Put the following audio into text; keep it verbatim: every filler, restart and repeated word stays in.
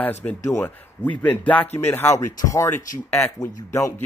Has been doing. We've been documenting how retarded you act when you don't get.